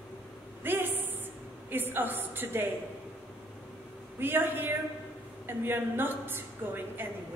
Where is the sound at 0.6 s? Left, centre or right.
Right.